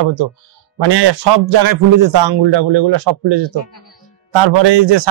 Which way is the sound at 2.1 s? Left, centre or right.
Right.